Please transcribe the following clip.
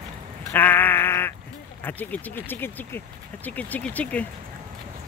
Ah, chiqui, chiqui, chiqui, chiqui, chiqui, chiqui, chiqui.